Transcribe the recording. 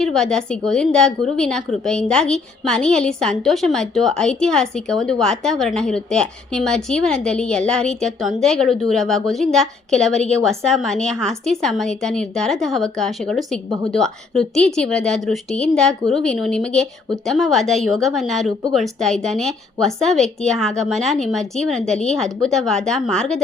ಆಶೀರ್ವಾದ ಸಿಗೋದ್ರಿಂದ ಗುರುವಿನ ಕೃಪೆಯಿಂದಾಗಿ ಮನೆಯಲ್ಲಿ ಸಂತೋಷ ಮತ್ತು ಐತಿಹಾಸಿಕ ಒಂದು ವಾತಾವರಣ ಇರುತ್ತೆ. ನಿಮ್ಮ ಜೀವನದಲ್ಲಿ ಎಲ್ಲ ರೀತಿಯ ತೊಂದರೆಗಳು ದೂರವಾಗೋದ್ರಿಂದ ಕೆಲವರಿಗೆ ಹೊಸ ಮನೆ, ಆಸ್ತಿ ಸಂಬಂಧಿತ ನಿರ್ಧಾರದ ಅವಕಾಶಗಳು ಸಿಗಬಹುದು. ವೃತ್ತಿ ಜೀವನದ ದೃಷ್ಟಿಯಿಂದ ಗುರುವಿನು ನಿಮಗೆ ಉತ್ತಮವಾದ ಯೋಗವನ್ನು ರೂಪುಗೊಳಿಸ್ತಾ ಇದ್ದಾನೆ. ಹೊಸ ವ್ಯಕ್ತಿಯ ಆಗಮನ ನಿಮ್ಮ ಜೀವನದಲ್ಲಿ ಅದ್ಭುತವಾದ.